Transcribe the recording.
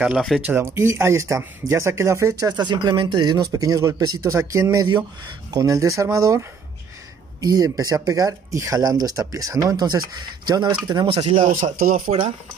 La flecha. Y ahí está, ya saqué la flecha. Esta simplemente le di unos pequeños golpecitos aquí en medio con el desarmador y empecé a pegar y jalando esta pieza, ¿no? Entonces ya una vez que tenemos así todo afuera,